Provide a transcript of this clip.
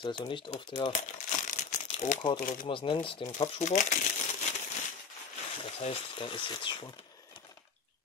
Also nicht auf der O-Card oder wie man es nennt, dem Pappschuber. Das heißt, da ist jetzt schon.